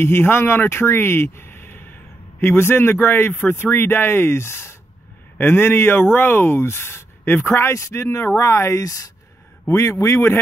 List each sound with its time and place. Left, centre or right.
0.0 s speech: left